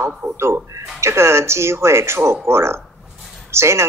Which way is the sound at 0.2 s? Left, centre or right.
Right.